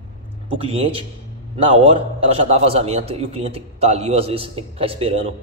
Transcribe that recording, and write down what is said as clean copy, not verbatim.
pro cliente, na hora ela já dá vazamento e o cliente tá ali, ou às vezes você tem que ficar esperando.